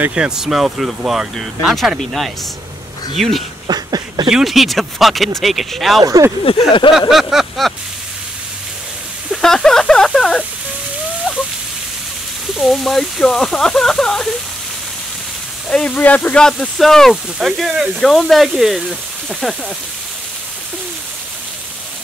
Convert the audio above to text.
I can't smell through the vlog, dude. I'm trying to be nice. You need to fucking take a shower. Oh my god. Avery, I forgot the soap. I get it. It's going back in.